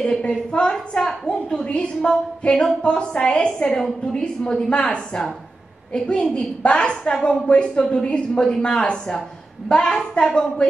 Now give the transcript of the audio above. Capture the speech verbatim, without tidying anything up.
Per forza un turismo che non possa essere un turismo di massa. E quindi basta con questo turismo di massa, basta con questo.